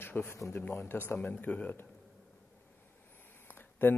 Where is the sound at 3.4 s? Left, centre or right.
Left.